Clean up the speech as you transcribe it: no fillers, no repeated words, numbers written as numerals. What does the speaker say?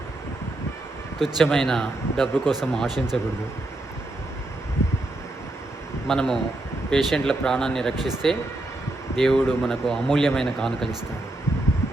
తుచ్చమైన డబ్బు కోసం ఆశించకూడదు. మనము పేషెంట్ల ప్రాణాన్ని రక్షిస్తే దేవుడు మనకు అమూల్యమైన కానుకలు ఇస్తాడు.